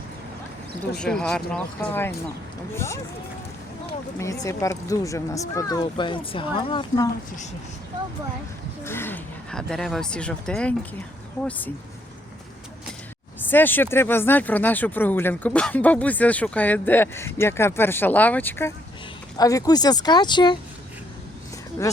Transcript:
Дуже гарно, охайно. Вообще. Мені цей парк дуже в нас подобається. Гарно. А дерева всі жовтенькі. Осінь. Все, що треба знати про нашу прогулянку. Бабуся шукає, де яка перша лавочка, а Вікуся скаче. Вже.